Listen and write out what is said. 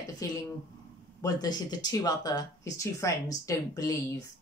The feeling, well, his two friends don't believe.